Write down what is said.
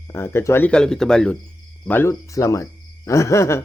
Kecuali kalau kita balut. Balut selamat.